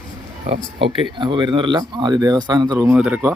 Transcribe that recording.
Okay, അപ്പോൾ വരുന്നവരെല്ലാം ആദ്യം ദേവസ്ഥാനത്തെ room തിരക്കുക.